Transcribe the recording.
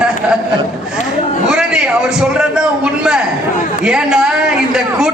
உறுதி, அவர் சொல்றதுதான் உண்மை. ஏன்னா இந்த